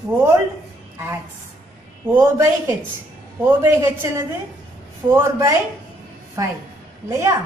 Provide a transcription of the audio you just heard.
Old axe. O by H. O by H என்னது? 4 by 5 இல்லையா?